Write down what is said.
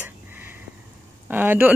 Don't